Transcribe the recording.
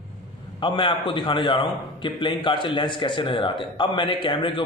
अब मैं आपको दिखाने जा रहा हूं कि प्लेइंग कार्ड से लेंस कैसे नजर आते हैं। अब मैंने कैमरे के